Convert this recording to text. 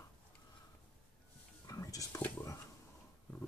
Let me just pull the